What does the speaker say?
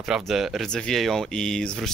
Naprawdę rdzewieją i zwróćcie